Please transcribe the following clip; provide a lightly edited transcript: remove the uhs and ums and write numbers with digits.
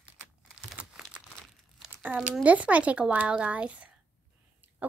This might take a while, guys.